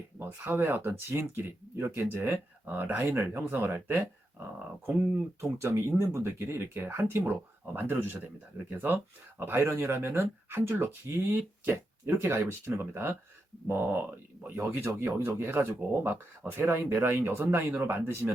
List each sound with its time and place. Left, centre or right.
0.2 s speech: right
1.7 s speech: right
2.1 s speech: right
3.1 s speech: right
5.4 s speech: right
9.4 s speech: right